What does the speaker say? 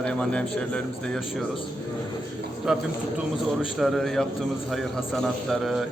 Adıyaman hemşehrilerimizle yaşıyoruz. Rabbim tuttuğumuz oruçları, yaptığımız hayır hasanatları,